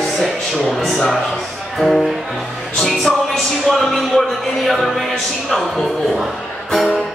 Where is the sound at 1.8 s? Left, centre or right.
Centre.